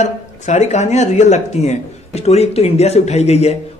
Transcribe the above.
सारी कहानियां रियल लगती हैं। स्टोरी एक तो इंडिया से उठाई गई है।